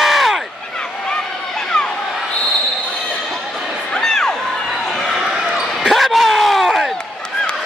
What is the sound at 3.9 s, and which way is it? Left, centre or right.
Crowd, centre.